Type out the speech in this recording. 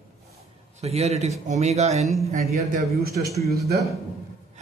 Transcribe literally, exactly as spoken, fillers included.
So here it is omega n, and here they have used us to use the